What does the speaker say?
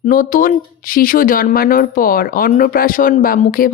নতুন শিশু জন্মানোর পর অন্নপ্রাশন বা মুখে।